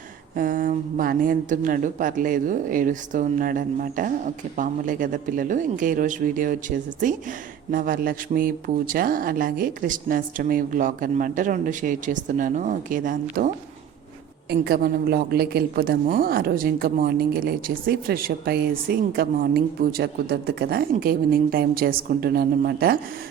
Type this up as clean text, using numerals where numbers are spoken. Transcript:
బాగానే వెళ్తున్నాడు, పర్లేదు, ఏడుస్తూ ఉన్నాడు అనమాట. ఓకే, మామూలే కదా పిల్లలు. ఇంకా ఈరోజు వీడియో వచ్చేసేసి నా వరలక్ష్మి పూజ అలాగే కృష్ణాష్టమి వ్లాగ్ అనమాట, రెండు షేర్ చేస్తున్నాను. ఓకే, దాంతో ఇంకా మనం వ్లాగ్లోకి వెళ్ళిపోదాము. ఆ రోజు ఇంకా మార్నింగ్ లేచేసి ఫ్రెష్ అప్ అయ్యేసి, ఇంకా మార్నింగ్ పూజ కుదరదు కదా, ఇంకా ఈవినింగ్ టైం చేసుకుంటున్నాను అనమాట.